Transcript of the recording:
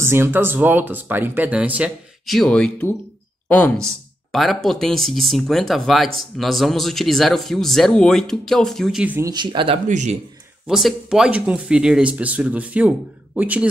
200 voltas para impedância de 8 ohms. Para a potência de 50 watts, nós vamos utilizar o fio 08, que é o fio de 20 AWG. Você pode conferir a espessura do fio utilizando